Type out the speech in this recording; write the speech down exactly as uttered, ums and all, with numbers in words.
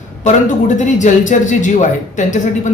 परंतु कुठेतरी जलचर जे जीव आहेत त्यांच्यासाठी पण.